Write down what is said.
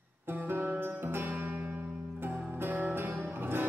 (no speech)